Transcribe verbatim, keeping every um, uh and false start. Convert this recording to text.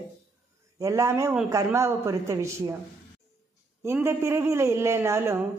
எல்லாமே உன் கர்மாவை பொறுத்த விஷயம். இந்த பிறவியில் இல்லைனாலும்.